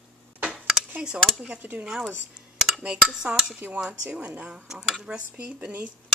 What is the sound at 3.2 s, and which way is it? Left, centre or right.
Speech, right.